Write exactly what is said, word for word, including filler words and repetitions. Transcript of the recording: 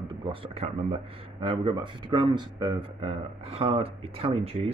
Gloucester, I can't remember. Uh, we've got about fifty grams of uh, hard Italian cheese.